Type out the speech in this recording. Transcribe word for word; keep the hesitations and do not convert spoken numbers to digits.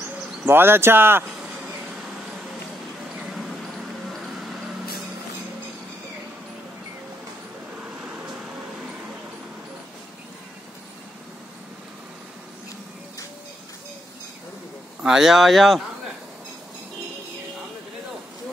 बहुत अच्छा। आ जाओ आ जाओ।